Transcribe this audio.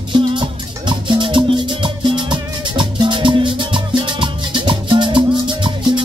(no speech)